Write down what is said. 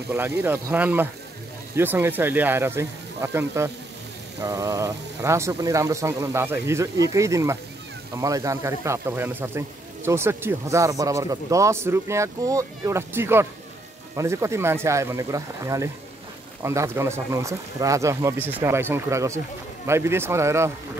को लागि र धरानमा यो सँगै चाहिँ अहिले आएर चाहिँ अत्यन्त रासो पनि राम्रो सङ्कलन भएको छ। हिजो एकै दिनमा मलाई जानकारी प्राप्त भएअनुसार चाहिँ 64,000 बराबरको 10 रुपियाँको एउटा टिकट भने चाहिँ कति मान्छे आयो भन्ने कुरा यहाँले अन्दाज गर्न सक्नुहुन्छ। र आज म विशेष गरी भाइसँग कुरा गर्छु। भाइ विदेशमा रहेर।